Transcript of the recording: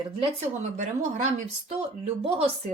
Для цього ми беремо грамів 100 любого сиру.